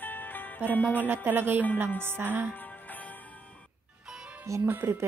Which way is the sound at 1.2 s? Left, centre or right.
Right.